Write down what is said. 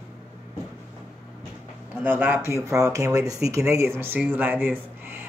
I know a lot of people probably can't wait to see can they get some shoes like this.